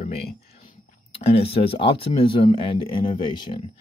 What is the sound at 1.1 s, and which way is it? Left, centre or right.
Speech, left.